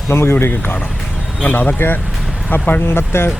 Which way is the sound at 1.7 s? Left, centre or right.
Left.